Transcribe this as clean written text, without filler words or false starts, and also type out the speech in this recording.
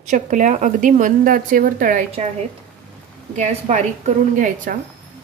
चकल्या अगदी मंद आचेवर तळायच्या आहेत. गॅस बारीक करून घ्यायचा.